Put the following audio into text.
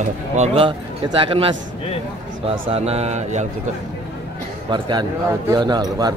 Monggo kita akan Mas. Suasana yang cukup wargan Pak Udiono luar.